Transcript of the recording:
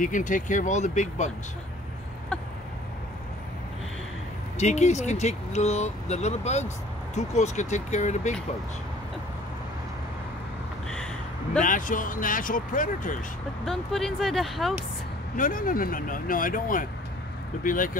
He can take care of all the big bugs. Tikis can take the little bugs. Tucos can take care of the big bugs. Natural predators. But don't put inside the house. No. I don't want it. It'll be like.